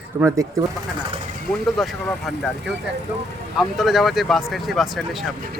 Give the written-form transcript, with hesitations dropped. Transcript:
তোমরা দেখতে পাবে না মন্ডল দশকর্মা ভান্ডার, এটা হচ্ছে একদম আমতলা যাওয়ার যে বাস স্ট্যান্ড, সেই বাস স্ট্যান্ডের সামনে।